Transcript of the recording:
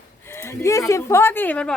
20 40 มันบอก